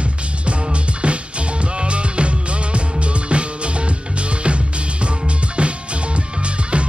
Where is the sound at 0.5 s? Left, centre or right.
Right.